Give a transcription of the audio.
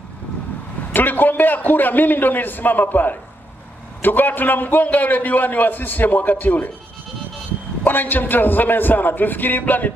Tulikuombea kura, mimi ndo nilisimama pale, tukawa tunamgonga yule diwani wa CCM wakati ule. Wananchi mtazame sana, tuifikiri Ibra ni